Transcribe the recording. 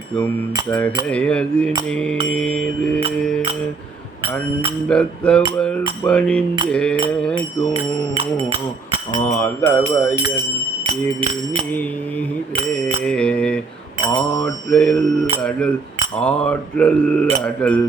தகையது நீரு. அண்டத்தவர் பணிந்தேத்தும் ஆலவயன் திருநீரே. ஆற்றல் அடல் ஆற்றல் அடல்.